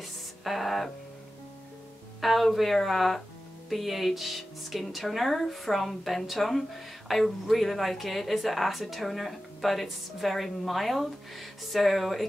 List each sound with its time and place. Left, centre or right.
0.0 s music: centre
2.2 s speech: centre